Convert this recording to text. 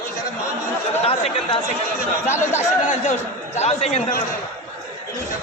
10 second, 10 second. चालू, 10 second, 10 second.